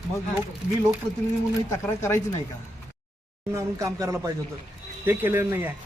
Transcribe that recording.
मग मी लोकप्रतिनिधी म्हणून ही तक्रार करायची नाही का? आणून काम करायला पाहिजे होतं, ते केलेलं नाही आहे.